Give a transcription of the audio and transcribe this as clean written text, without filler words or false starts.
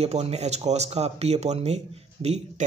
Upon में H cos का, P upon में बी।